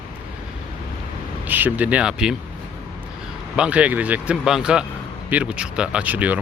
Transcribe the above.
Şimdi ne yapayım? Bankaya gidecektim. Banka 1.30'da açılıyor.